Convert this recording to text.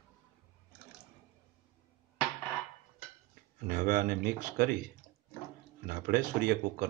અને હવે આને મિક્સ કરી અને આપણે સૂર્ય કુકર.